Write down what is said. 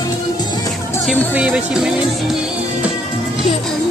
ชิมฟรีไปชิมไหมมิ้น